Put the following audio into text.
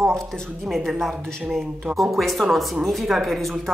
Forte su di me dell'hard cemento. Con questo non significa che il risultato